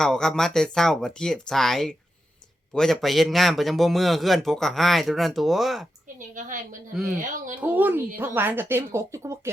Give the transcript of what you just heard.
าครับมาแต่เช้าบัดเที่ยสาย ผัวจะไปเฮ็ดงานเพิ่นยังบ่เมื่อเฮือนผัวก็ฮ้ายเท่านั้นตัว เฮ็ดหยังก็ให้เหมือนหั้นแหล้วเงิน พูนผักหวานก็เต็มกกอยู่ กูบ่เก็